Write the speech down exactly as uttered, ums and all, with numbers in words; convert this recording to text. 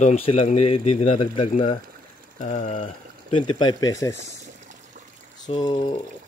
Silang dinadagdag na uh, twenty-five pesos. So,